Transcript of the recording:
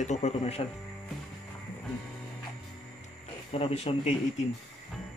Ito for commercial. Caravision K18.